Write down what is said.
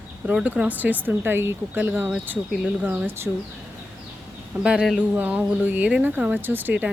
Road cross చేస్తుంటాయి. కుక్కలు కావచ్చు, పిల్లులు కావచ్చు, బర్రెలు, ఆవులు ఏదైనా కావచ్చు. స్ట్రీట్.